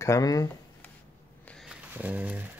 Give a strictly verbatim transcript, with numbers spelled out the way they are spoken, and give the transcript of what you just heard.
Common. Uh,